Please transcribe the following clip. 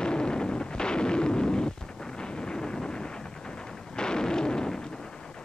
(no speech)